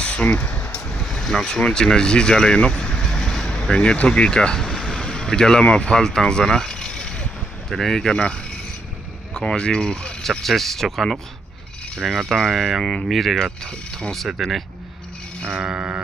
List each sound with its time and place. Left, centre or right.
0.0 s speech: left
0.7 s vehicle: centre
1.0 s speech: centre
4.6 s vehicle: centre
7.7 s speech: centre
10.4 s speech: centre
12.8 s speech: centre
13.1 s speech: centre
13.7 s speech: centre
14.1 s speech: centre
15.6 s a sound: right